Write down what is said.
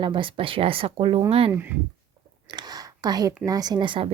Labas pa siya sa kulungan. Kahit na sinasabi